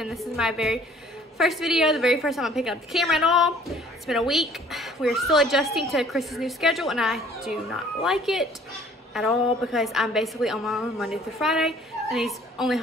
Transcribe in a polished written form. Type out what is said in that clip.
And this is my very first video, the very first time I'm picking up the camera at all. It's been a week. We are still adjusting to Chris's new schedule, and I do not like it at all because I'm basically on my own Monday through Friday, and he's only